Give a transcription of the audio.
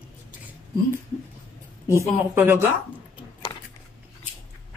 Gutom ako talaga.